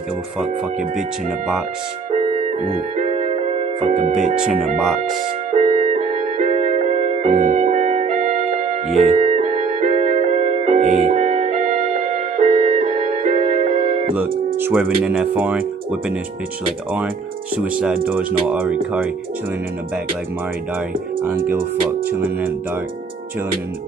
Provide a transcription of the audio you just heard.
Give a fuck, fuck your bitch in the box. Ooh, fuck the bitch in the box. Yeah. Hey. Look, swerving in that foreign, whipping this bitch like an orange. Suicide doors, no Arikari. Chilling in the back like Mari Dari. I don't give a fuck, chilling in the dark. Chilling in the